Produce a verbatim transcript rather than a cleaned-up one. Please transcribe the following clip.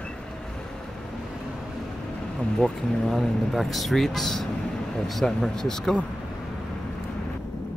I'm walking around in the back streets of San Francisco.